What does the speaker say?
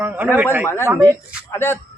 અરે પણ મને અરે.